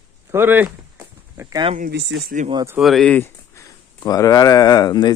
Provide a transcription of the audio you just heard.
थोरै काम विशेषले म थोरै घरबाट हुँदै।